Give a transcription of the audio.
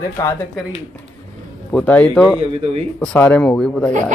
कहाँ तक करी पुताई तो अभी तो हुई सारे में हो गई पुताई।